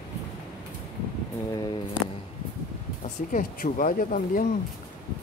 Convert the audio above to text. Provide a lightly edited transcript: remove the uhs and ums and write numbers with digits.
Así que Chubaya también.